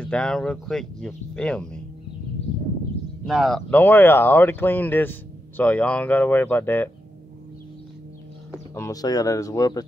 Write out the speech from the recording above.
Down real quick, you feel me? Now, don't worry, I already cleaned this, so y'all don't gotta worry about that. I'm gonna show y'all that it's well.